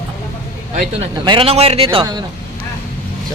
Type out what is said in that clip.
Ah, ito na. Ito. Mayroon ng wire dito. Meron na, meron.